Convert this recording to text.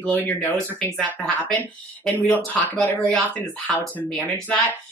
Blowing your nose or things that happen. And we don't talk about it very often, is how to manage that.